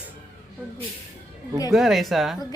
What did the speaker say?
ఉగ్గా రైసా?